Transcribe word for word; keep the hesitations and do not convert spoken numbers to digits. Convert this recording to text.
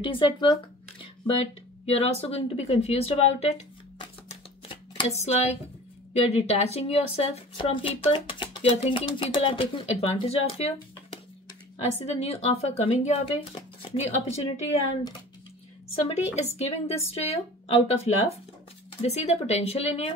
At work, but you're also going to be confused about it. It's like you're detaching yourself from people. You're thinking people are taking advantage of you. I see the new offer coming your way, new opportunity, and somebody is giving this to you out of love. They see the potential in you.